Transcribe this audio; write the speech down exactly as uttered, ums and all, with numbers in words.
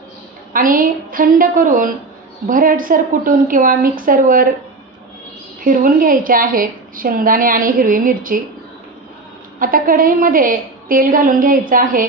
आणि थंड करून भरडसर कुटून किंवा मिक्सरवर फिरवून घ्यायचे आहेत शेंगदाणे आणि हिरवी मिरची. आता कढईमध्ये तेल घालून घ्यायचं आहे.